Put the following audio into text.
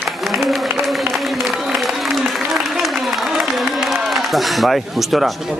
Bai, gustora.